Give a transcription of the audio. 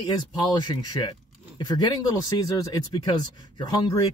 Is polishing shit. If you're getting Little Caesars, it's because you're hungry.